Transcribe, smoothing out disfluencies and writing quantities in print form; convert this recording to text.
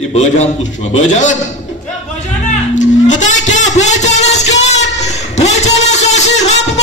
یہِ بٲجان کُس چھُ وۄنۍ؟ بٲجان؟ ہتا کیٛاہ بٲجانس کیٛاہ؟ بٲجانس اوسُے رب۔